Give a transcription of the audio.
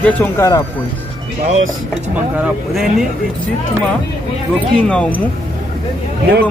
Echo nkalapo ichi. Echo mwankalapo. Then ichi tuma lockinga umu.